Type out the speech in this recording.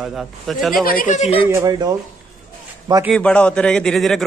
तो चलो भाई कुछ यही है भाई डॉग, बाकी बड़ा होते रहेगा धीरे धीरे।